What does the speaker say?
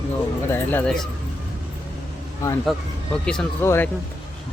જો બધા હેલા જાય છે. હા, લોકેશન તો જોવો રાતનું.